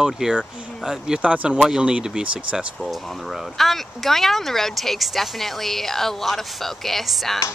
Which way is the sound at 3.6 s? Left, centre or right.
Centre.